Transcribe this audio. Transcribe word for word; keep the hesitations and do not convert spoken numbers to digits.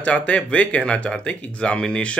चाहते हैं? वे कहना चाहते हैं कि एग्जामिनेशन।